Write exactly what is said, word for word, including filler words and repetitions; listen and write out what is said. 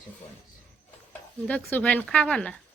દક્ષુભાઈને ખાવાના.